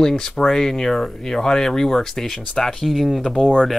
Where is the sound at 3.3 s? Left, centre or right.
Left.